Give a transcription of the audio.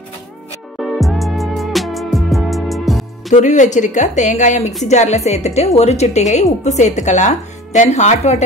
துருவி வச்சிருக்க தேங்காயை மிக்சி ஜாரில் சேர்த்துட்டு ஒரு சிட்டிகை உப்பு சேர்த்துக்கலாம். தென் ஹாட் வாட்டர்.